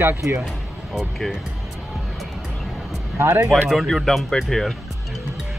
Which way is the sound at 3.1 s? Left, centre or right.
Right.